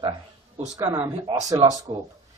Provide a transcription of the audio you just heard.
है, उसका नाम है ऑसिलोस्कोप।